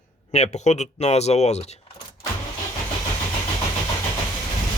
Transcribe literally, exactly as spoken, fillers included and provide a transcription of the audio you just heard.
Не, походу, тут треба залазити.